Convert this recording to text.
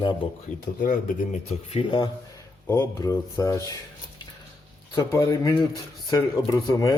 Na bok. I to teraz bydymy co chwila ôbrŏcać. Co parę minut ser ôbrŏcōmy.